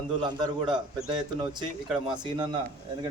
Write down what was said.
బంధువులు అందరూ కూడా పెద్ద ఎత్తున వచ్చి ఇక్కడ మా సీనన్న, ఎందుకంటే.